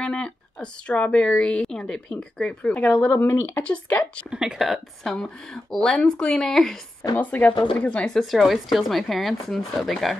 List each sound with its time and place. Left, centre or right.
0.0 s speech: centre
4.3 s speech: centre
7.2 s speech: centre